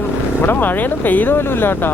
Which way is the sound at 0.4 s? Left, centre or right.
Left.